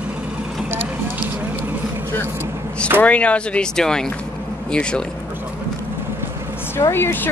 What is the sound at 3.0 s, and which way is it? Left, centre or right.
Speech, left.